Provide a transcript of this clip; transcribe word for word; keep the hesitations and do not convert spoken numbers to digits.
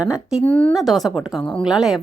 ஆனால் தின்ன தோசை போட்டுக்கோங்க. உங்களால்.